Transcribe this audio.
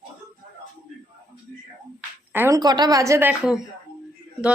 এখন কটা বাজে দেখো।